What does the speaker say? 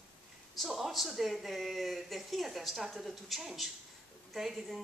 So also the theater started to change. They didn't.